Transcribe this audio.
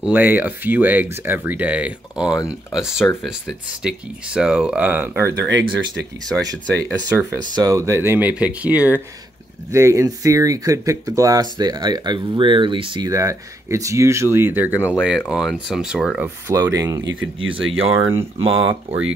lay a few eggs every day on a surface that's sticky. So, or their eggs are sticky, so I should say a surface. So they may pick here. They, in theory, could pick the glass. I rarely see that. It's usually they're going to lay it on some sort of floating. You could use a yarn mop, or you